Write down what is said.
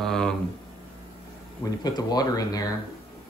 When you put the water in there,